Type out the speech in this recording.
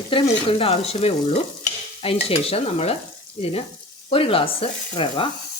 ഇത്രയും മൂക്കേണ്ട ആവശ്യമേ ഉള്ളൂ. അതിന് ശേഷം നമ്മൾ ഇതിന് 1 ഗ്ലാസ് റവ.